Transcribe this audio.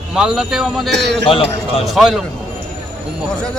মালদাতেও আমাদের 6 লক্ষ। কুম্ভ।